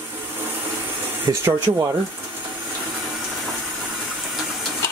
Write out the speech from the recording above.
is start your water.